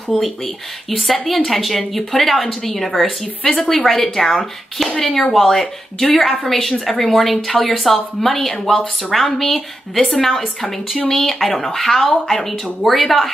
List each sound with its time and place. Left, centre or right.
0.1 s speech: centre
0.8 s a woman's voice: centre
11.1 s speech: left
11.3 s a woman's voice: centre